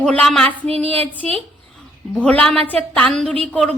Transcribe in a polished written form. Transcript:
ভোলা মাছ নিয়ে নিয়েছি, ভোলা মাছের তান্দুরি করব।